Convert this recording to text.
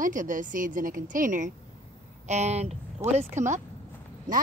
Planted those seeds in a container, and what has come up? Not